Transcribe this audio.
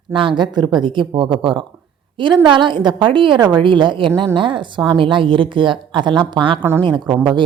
நாங்கள் திருப்பதிக்கு போக போகிறோம். இருந்தாலும் இந்த படியேற வழியில் என்னென்ன சுவாமிலாம் இருக்குது அதெல்லாம் பார்க்கணுன்னு எனக்கு ரொம்பவே.